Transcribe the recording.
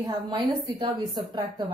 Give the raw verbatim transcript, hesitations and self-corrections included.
We have minus theta, we subtract the